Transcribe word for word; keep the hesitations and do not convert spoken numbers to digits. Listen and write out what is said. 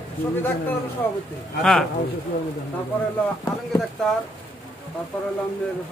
সবিতা আক্তার হলো সভাপতি, হ্যাঁ। তারপরে হলো আলমগীর ডাক্তার, তারপরে হলো আপনার।